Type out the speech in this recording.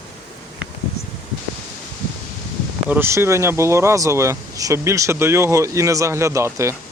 Розширення було разове, щоб більше до його і не заглядати.